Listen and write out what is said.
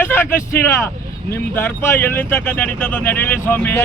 ಹಾಕಿಸ್ತೀರಾ? ನಿಮ್ ದರ್ಪ ಎಲ್ಲಿ ತನಕ ನಡೀತದೋ ನಡೀಲಿ ಸ್ವಾಮಿ.